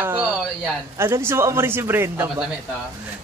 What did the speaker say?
Ako, yan. Ah, dali, subukan mo rin si Brenda ba? Madami ito.